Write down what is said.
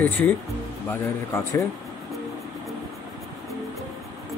এসেছি বাজারের কাছে।